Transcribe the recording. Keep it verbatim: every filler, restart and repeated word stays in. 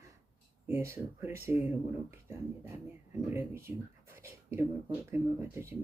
예수 그리스도의 이름으로 기도합니다. 아멘. 하늘에 계신 아버지 이름을 거룩히 받으시며.